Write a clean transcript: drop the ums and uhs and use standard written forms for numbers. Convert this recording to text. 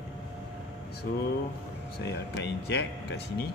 So saya akan inject kat sini.